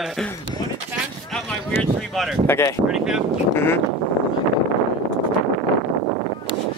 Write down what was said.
One attempt at my weird three butter. Okay. Ready, fam? Mm-hmm.